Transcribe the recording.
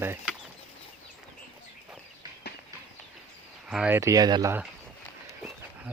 आहे. हा एरिया झाला.